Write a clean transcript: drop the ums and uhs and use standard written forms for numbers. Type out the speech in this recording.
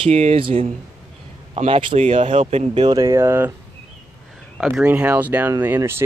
Kids, and I'm actually helping build a greenhouse down in the inner city.